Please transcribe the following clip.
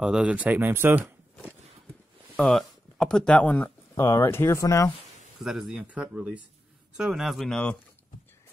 Those are tape names. So I'll put that one right here for now, because that is the uncut release. So, and as we know,